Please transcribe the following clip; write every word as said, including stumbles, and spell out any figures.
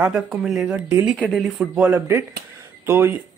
यहाँ पे आपको मिलेगा डेली के daily football update. तो।